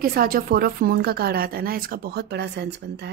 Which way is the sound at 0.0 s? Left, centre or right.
Right.